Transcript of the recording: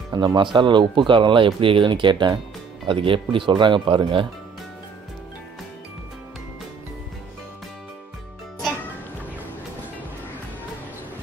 அந்த மசாலாவில் உப்பு காரம்லாம் எப்படி இருக்குதுன்னு கேட்டேன். அதுக்கு எப்படி சொல்கிறாங்க பாருங்கள்.